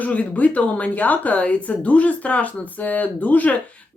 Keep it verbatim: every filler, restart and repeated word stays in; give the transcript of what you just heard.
Відбитого маньяка, і це дуже страшно, це дуже.